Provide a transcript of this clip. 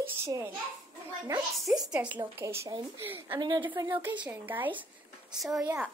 Not sister's location. I'm in a different location, guys. So yeah.